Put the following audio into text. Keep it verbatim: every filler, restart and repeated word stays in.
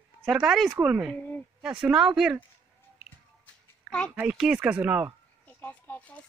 सरकारी स्कूल में? अच्छा सुनाओ फिर। इक्कीस का सुनाओ। इक्कीस का इक्कीस।